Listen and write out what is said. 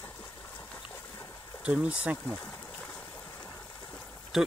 Tommy, 5 mois.